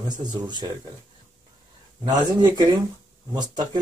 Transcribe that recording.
से ज़रूर शेयर करें। नाज़रीन, ये क्रीम मुस्तकिल।